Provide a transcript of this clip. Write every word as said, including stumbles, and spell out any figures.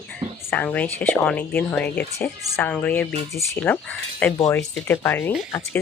সাংগ্রাই শেষ অনেক দিন হয়ে গেছে, সাংগ্রাইয়ে বিজি ছিলাম, তাই ভয়েস দিতে পারিনি আজকে।